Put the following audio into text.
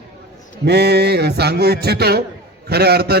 मी सांगू इच्छितो खऱ्या अर्थाने.